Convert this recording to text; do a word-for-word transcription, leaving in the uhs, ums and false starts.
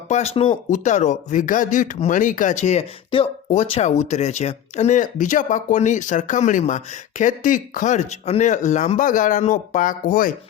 કપાસનો ઉતારો વીઘા દીઠ મણિકા છે તે ઓછા ઉતરે છે અને બીજા પાકોની સરખામણીમાં ખેતી ખર્ચ અને લાંબા ગાળાનો પાક હોય.